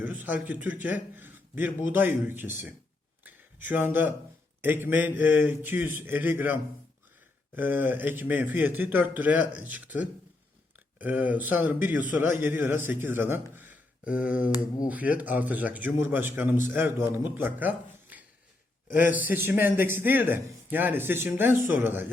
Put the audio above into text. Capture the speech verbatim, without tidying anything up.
Halbuki Türkiye bir buğday ülkesi. Şu anda ekmeğin e, iki yüz elli gram e, ekmeğin fiyatı dört liraya çıktı. E, sanırım bir yıl sonra yedi lira sekiz liradan e, bu fiyat artacak. Cumhurbaşkanımız Erdoğan'ı mutlaka e, seçime endeksi değil de, yani seçimden sonra da.